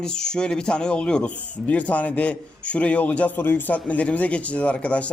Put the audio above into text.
Biz şöyle bir tane yolluyoruz. Bir tane de şuraya yollayacağız. Sonra yükseltmelerimize geçeceğiz arkadaşlar.